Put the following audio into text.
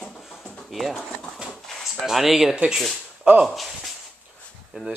Yeah. I need to get a picture. Oh! And